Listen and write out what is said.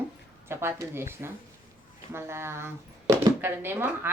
చపాతీలు చేసిన. మళ్ళా ఇక్కడనేమో.